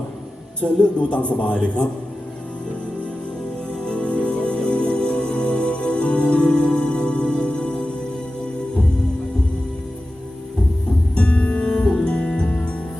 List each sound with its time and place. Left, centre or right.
0.6 s speech: left
3.7 s music: left
11.1 s music: left